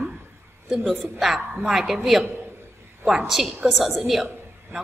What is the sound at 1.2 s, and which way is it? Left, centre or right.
A woman's voice, centre.